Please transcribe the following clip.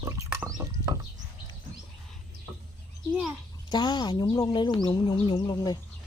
เนี่ย จ้าหยุมลงเลยลูกหยุมหยุมหยุมลงเลย